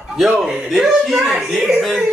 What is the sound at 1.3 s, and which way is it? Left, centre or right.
Speech, centre.